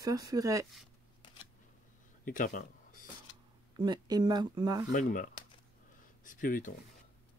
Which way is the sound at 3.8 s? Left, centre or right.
Centre.